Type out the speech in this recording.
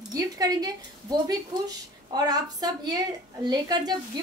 Gift करेंगे वो भी खुश, और आप सब ये लेकर जब गिफ्ट।